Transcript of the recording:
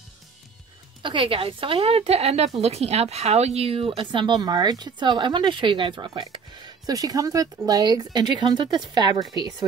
Okay guys, so I had to end up looking up how you assemble Marge, so I wanted to show you guys real quick. So she comes with legs and she comes with this fabric piece. So